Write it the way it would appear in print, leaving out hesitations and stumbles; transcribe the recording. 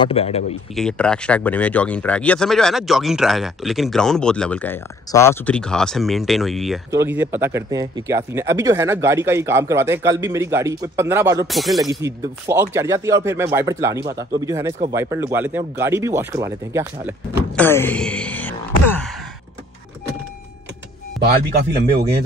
Not bad है भाई। ठीक है, ये ट्रैक श्रैक बने हुए हैं, जॉगिंग ट्रैक। ये असल में जो है ना जॉगिंग ट्रैक है तो, लेकिन ग्राउंड बहुत लेवल का है यार, साफ सुथरी घास है, मेंटेन हुई हुई है। तो लोग इसे पता करते हैं कि क्या सीन है। अभी जो है ना गाड़ी का ये काम करवाते हैं। कल भी मेरी गाड़ी कोई 15 बार तो ठोकने लगी थी, फॉग चढ़ जाती है और फिर मैं वाइपर चला नहीं पाता। तो अभी जो है ना इसका वाइपर लगवा लेते हैं और गाड़ी भी वॉश करवा लेते हैं, क्या ख्याल है। बाल भी काफी लंबे हो गए हैं।